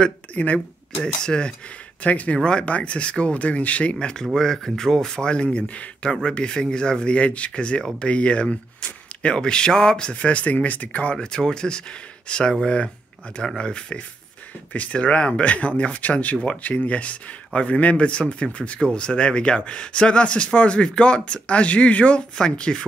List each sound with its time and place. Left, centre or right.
0.0 s speech: left
1.0 s speech: centre
2.0 s speech: left
2.3 s speech: centre
11.1 s speech: centre